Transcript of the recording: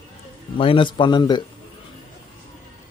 -12.